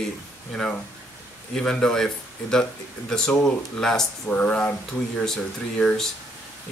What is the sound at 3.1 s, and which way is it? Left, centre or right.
Speech, centre.